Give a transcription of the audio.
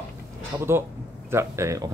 差不多，在我。